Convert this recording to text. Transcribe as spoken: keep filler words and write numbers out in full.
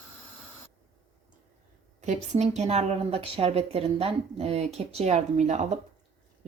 Tepsinin kenarlarındaki şerbetlerinden e, kepçe yardımıyla alıp.